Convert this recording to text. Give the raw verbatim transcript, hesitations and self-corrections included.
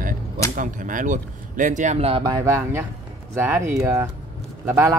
Đấy, uốn cong thoải mái luôn. Lên cho em là bài vàng nhá. Giá thì là ba mươi lăm.